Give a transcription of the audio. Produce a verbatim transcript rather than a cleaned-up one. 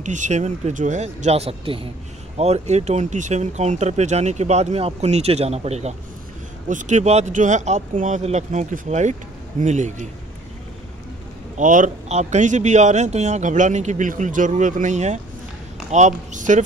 Seven पे जो है जा सकते हैं और ए twenty seven counter पे जाने के बाद में आपको नीचे जाना पड़ेगा। उसके बाद जो है आपको वहाँ से लखनऊ की फ़्लाइट मिलेगी। और आप कहीं से भी आ रहे हैं तो यहाँ घबराने की बिल्कुल ज़रूरत नहीं है। आप सिर्फ।